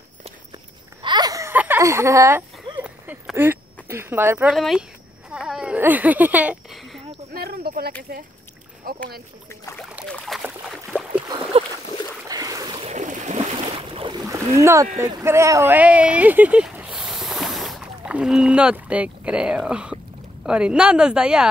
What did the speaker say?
¿Va a haber problema ahí? A ver. Me rumbo con la que sea. O con el que sea. No te creo, ey. No te creo. Orinando hasta allá.